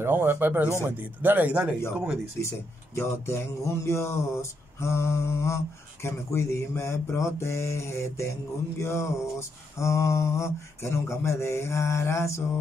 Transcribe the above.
Vamos a ver, espérate un momentito. Dale ahí, dale ahí. ¿Cómo que dice? Dice, yo tengo un Dios que me cuida y me protege. Tengo un Dios que nunca me dejará solo.